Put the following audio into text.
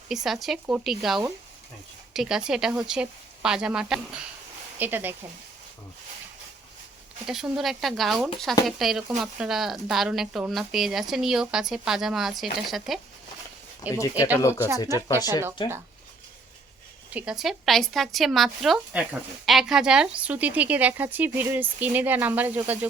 Piece আছে কোটি gown. ঠিক আছে, এটা হচ্ছে পাজামাটা। এটা দেখেন, এটা সুন্দর একটা গাউন, সাথে একটা এরকম আপনারা দারুণ একটা ওড়না পেয়ে যাচ্ছেন। ইয়োক আছে, পাজামা আছে এটার সাথে। এবং এটা হচ্ছে আপনার ক্যাটালগটা। ঠিক আছে, প্রাইস থাকছে মাত্র 1000। 1000। শ্রুতি থেকে দেখাচ্ছি, ভিডিওর স্ক্রিনে দেওয়া নাম্বারে যোগাযোগ।